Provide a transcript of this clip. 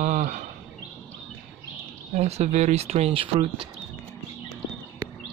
That's a very strange fruit.